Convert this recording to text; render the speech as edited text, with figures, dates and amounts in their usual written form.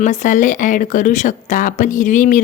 मसाले ॲड करू शकता. आपण हिरवी मिरची.